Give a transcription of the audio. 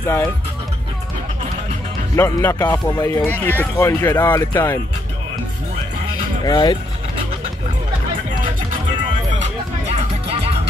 Style. Nothing knock off over here. We keep it 100 all the time. Right?